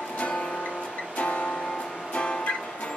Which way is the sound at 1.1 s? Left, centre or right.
Left.